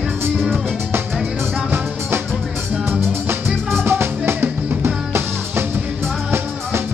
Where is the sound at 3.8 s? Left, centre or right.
Right.